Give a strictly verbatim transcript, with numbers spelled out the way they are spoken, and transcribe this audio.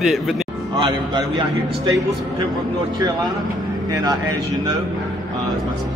All right, everybody, we out here at the stables in Pembroke, North Carolina, and uh, as you know, uh, it's my